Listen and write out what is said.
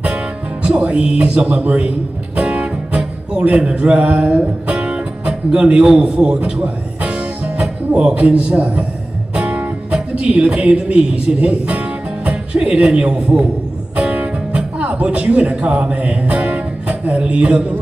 So I eased on my brake, pulled in the drive, gunned the old Ford twice, walked inside. The dealer came to me, said, "Hey, trade in your Ford. I'll put you in a car, man, that'll lead up the